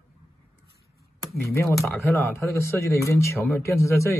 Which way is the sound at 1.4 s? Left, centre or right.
Centre.